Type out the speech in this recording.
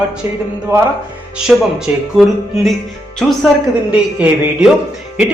చేయడం ద్వారా శుభం చేకూరుతుంది. చూసారు కదండి ఏ వీడియో.